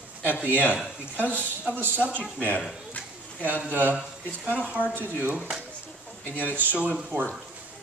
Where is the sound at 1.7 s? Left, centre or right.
Right.